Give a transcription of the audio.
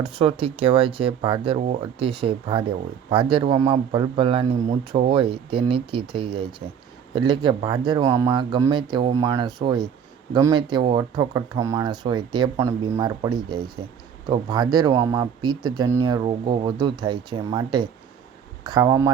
વર્ષોથી કહેવાય છે, ભાદરવો અતિશય ભારે હોય. ભાદરવામાં ભલભલાની મૂછો હોય તે નીચી થઈ જાય છે. એટલે કે ભાદરવામાં ગમે તેવો માણસ હોય, ગમે તેવો હઠ્ઠોકઠ્ઠો માણસ હોય તે પણ બીમાર પડી જાય છે. તો ભાદરવામાં પિત્તજન્ય રોગો વધુ થાય છે, માટે ખાવામાં.